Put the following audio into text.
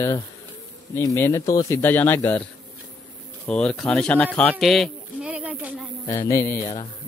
नहीं, मैंने तो सीधा जाना घर और खाना शाना खा के। मेरे घर चलना है ना? नहीं नहीं यार।